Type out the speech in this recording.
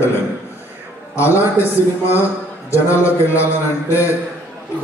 అలాంటి సినిమా జనాల్లోకి వెళ్ళాలని అంటే.